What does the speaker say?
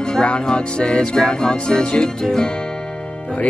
Groundhog says you do. But